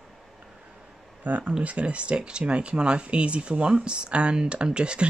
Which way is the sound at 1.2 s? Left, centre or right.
Right.